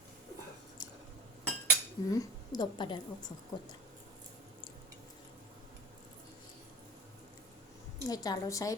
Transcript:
Doppa där också gott. เนี่ยจ้ะเราใช้